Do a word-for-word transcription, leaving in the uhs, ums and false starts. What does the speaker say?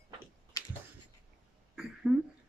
Mm-hmm.